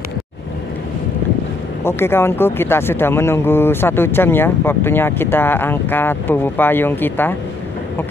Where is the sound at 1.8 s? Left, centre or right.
Centre.